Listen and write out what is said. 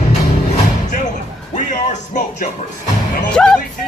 Gentlemen, we are Smoke Jumpers. The most elite team.